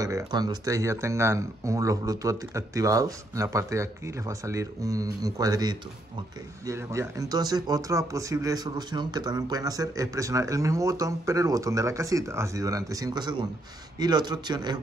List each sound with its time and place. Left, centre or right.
0.0 s speech: centre